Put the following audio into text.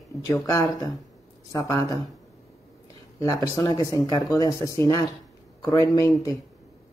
Yocarta Zapata, la persona que se encargó de asesinar cruelmente.